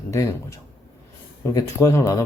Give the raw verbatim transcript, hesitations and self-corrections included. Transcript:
안 되는 거죠. 이렇게 두 가지로 나눠.